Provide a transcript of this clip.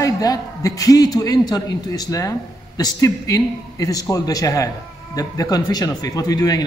That, the key to enter into Islam, the step in, it is called the Shahadah, the confession of faith. What we're doing